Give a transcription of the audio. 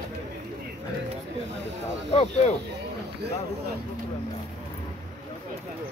Ô, peu.